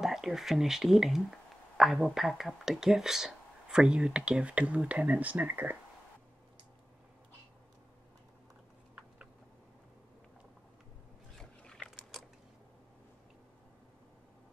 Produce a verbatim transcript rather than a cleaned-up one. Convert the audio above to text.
That you're finished eating, I will pack up the gifts for you to give to Lieutenant Snacker.